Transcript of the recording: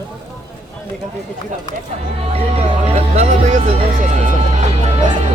না না, ঠিক আছে, সমস্যা নাই।